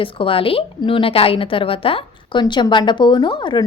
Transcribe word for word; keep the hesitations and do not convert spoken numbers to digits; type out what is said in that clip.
చేసుకోవాలి. నూనె కాగిన తర్వాత కొంచెం బండ పువ్వును రెండు.